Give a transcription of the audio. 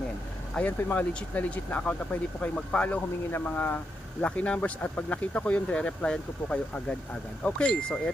Ayan po yung mga legit na legit na account na pwede po kayo mag-follow, humingi ng mga lucky numbers at pag nakita ko yun, re-replyan ko po kayo agad-agad. Okay, so.